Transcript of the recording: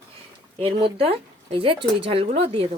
এর মধ্যে এই যে চুই ঝালগুলো দিয়ে দেবো।